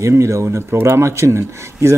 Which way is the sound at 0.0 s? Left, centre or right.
Right.